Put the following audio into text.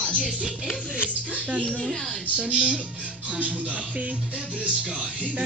जैसे एवरेस्ट का तन्नु तन्नु अपि। एवरेस्ट का।